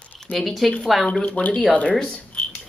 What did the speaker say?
Maybe take Flounder with one of the others.